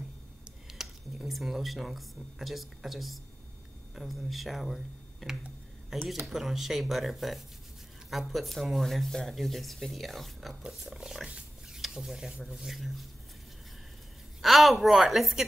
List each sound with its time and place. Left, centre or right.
0.7 s speech: centre
10.6 s speech: centre
14.4 s speech: centre